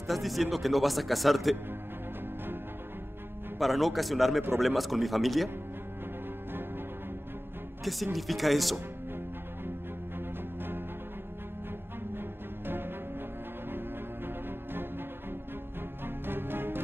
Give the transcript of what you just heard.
¿Estás diciendo que no vas a casarte para no ocasionarme problemas con mi familia? ¿Qué significa eso?